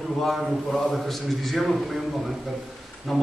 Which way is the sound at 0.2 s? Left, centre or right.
Centre.